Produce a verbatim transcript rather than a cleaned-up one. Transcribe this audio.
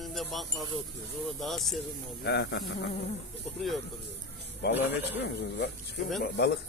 Önünde banklarda oturuyoruz. Orada daha serin oluyor. Oraya oturuyoruz. Balığa ne çıkıyor musunuz? Çıkıyor mu? Efendim? Balık.